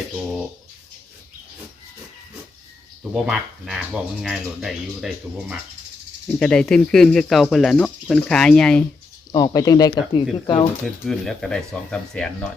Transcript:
ตัวบ่มักนะบอกง่ายๆโหลดได้อยู่ได้ตัวบ่มัก มันก็ได้ทึนคืนคือเก่าเพิ่นล่ะเนาะเพิ่นขาใหญ่ออกไปจังใดก็ถือคือเก่า ขึ้นขึ้นแล้วก็ได้2-3 แสนเนาะ